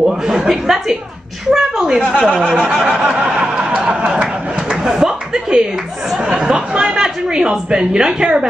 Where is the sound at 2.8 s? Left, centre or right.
Right.